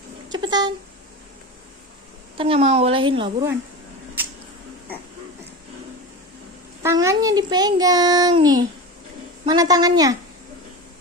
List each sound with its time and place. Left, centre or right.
0.3 s a sound: centre
2.3 s a child's voice: centre
6.8 s a child's voice: centre